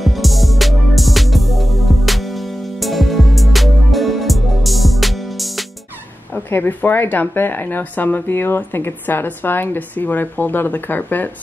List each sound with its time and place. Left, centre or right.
0.0 s music: centre
6.3 s speech: left
8.3 s speech: left